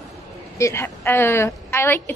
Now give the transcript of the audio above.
I like.